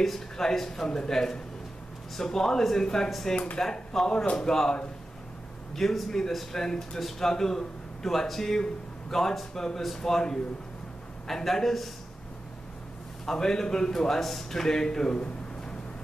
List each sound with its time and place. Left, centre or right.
0.0 s a man's voice: centre
3.1 s a man's voice: centre
5.8 s a man's voice: centre
13.2 s a man's voice: centre